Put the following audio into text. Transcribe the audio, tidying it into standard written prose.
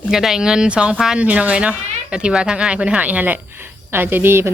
ก็ได้เงิน2,000พี่น้องเอ้ยเนาะก็ที่ว่าทางอ้ายเพิ่นให้หั้นแหละ ใจดีเพิ่น